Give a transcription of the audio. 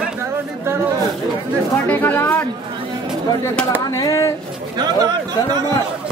ऊपर टेका लान है।